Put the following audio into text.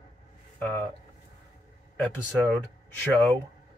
episode show.